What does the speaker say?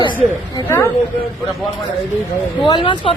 এটা বোয়াল মাছ কত?